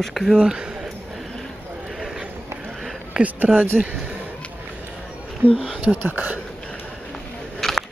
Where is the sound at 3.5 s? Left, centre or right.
Right.